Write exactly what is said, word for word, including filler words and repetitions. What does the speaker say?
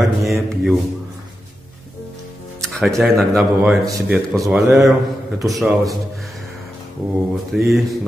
Не пью. Хотя иногда бывает, себе это позволяю, эту шалость. Вот, и